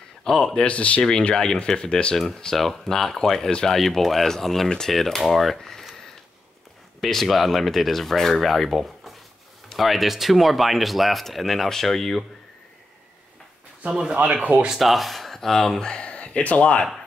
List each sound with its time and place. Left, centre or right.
0.2 s speech: centre
0.7 s speech: left
2.1 s speech: centre
7.0 s speech: centre
13.8 s speech: right
14.2 s speech: right
14.8 s speech: centre; by 16.8 s left